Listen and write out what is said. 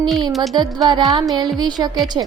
મદદ દ્વારા મેળવી શકે છે.